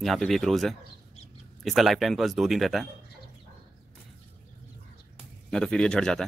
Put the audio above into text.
यहाँ पे भी एक रोज़ है, इसका लाइफ टाइम बस 2 दिन रहता है, नहीं तो फिर ये झड़ जाता है।